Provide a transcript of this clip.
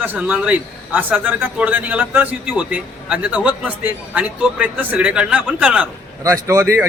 सन्मान राहील असा जर का तोडगा निघाला तरच युती होते, अन्यथा होत नसते आणि तो प्रयत्न सगळीकडनं आपण करणार आहोत. राष्ट्रवादी.